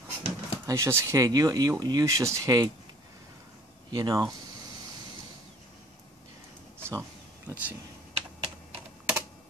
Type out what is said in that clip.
I just hate you. You just hate, you know. So let's see.